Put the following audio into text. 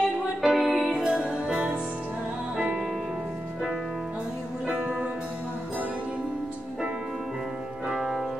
It would be the last time I would have broke my heart in two.